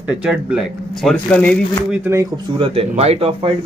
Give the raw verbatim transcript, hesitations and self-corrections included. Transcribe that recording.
है, jet black. और इसका नेवी ब्लू भी इतना ही खूबसूरत है, white of white.